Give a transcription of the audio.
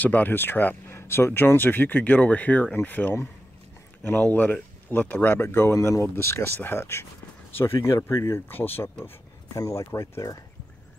About his trap. So Jones, if you could get over here and film, and I'll let the rabbit go, and then we'll discuss the hutch. So if you can get a pretty good close-up of kind of like right there.